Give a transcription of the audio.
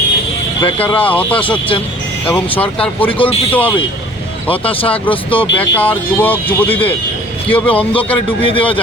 বেকাররা হতাশ হচ্ছেন এবং সরকার পরিকল্পিতভাবে হতাশাগ্রস্ত বেকার যুবক যুবতীদের কীভাবে অন্ধকারে ডুবিয়ে দেওয়া যায়।